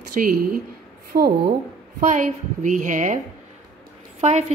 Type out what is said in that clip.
3, 4, 5. We have 5.